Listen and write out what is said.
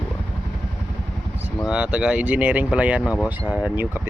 Sa mga taga-engineering pala yan mga boss, sa New Capital.